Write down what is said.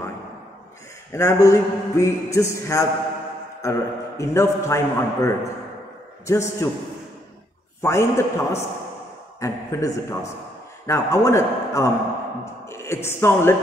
And I believe we just have enough time on earth just to find the task and finish the task. Now, I want to expound a little.